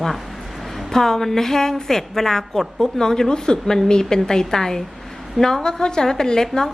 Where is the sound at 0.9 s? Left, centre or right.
Centre.